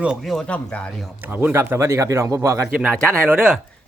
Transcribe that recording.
โลกที่ว่าธรรมดานี่ครับ ขอบคุณครับสวัสดีครับพี่น้องพบกันคลิปหน้าจัดให้เราเด้อ